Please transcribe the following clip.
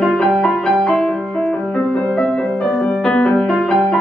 (no speech)